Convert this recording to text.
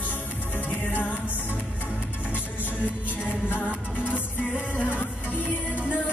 Nieraz, że życie nam doskwiera. Jedna.